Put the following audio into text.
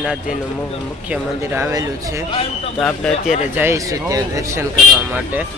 નાથજીનું મુખ્ય મંદિર આવેલું છે. તો આપણે અત્યારે જઈએ છીએ ત્યાં દર્શન કરવા માટે.